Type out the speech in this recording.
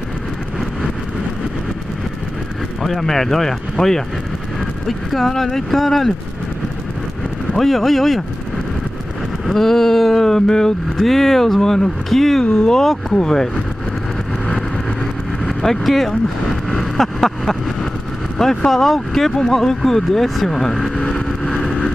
Olha a merda, olha, olha. Ai, caralho, ai, caralho. Olha, olha, olha. Ah, meu Deus, mano, que louco, velho. Vai que... Vai falar o que pra um maluco desse, mano?